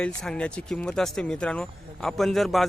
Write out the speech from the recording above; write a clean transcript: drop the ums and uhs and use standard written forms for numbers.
सांगण्याची किंमत असते मित्रांनो. आपण जर बाजार.